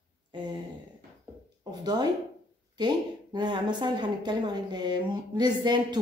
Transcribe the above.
Of die, okay. مثلا هنتكلم عن less than 2.